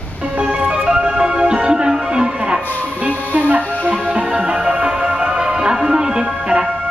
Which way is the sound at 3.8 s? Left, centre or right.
Right.